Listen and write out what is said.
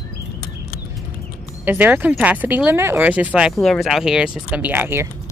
Is there a capacity limit, or is just like whoever's out here is just gonna be out here?